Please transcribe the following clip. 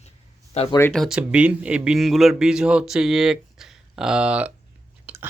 তারপরে এটা হচ্ছে বিন। এই বিনগুলোর বীজ হচ্ছে গিয়ে।